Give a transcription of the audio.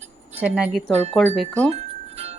ಚೆನ್ನಾಗಿ ತೊಳ್ಕೊಳ್ಬೇಕು.